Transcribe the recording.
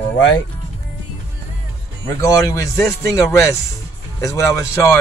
Right? Regarding resisting arrest is what I was charged.